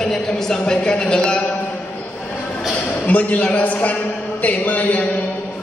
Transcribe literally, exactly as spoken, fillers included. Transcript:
Yang kami sampaikan adalah menyelaraskan tema yang.